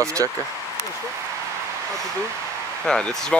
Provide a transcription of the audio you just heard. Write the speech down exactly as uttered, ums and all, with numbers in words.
Even checken. Is goed. Wat te doen? Ja, dit is wel.